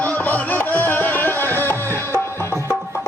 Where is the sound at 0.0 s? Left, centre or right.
Left.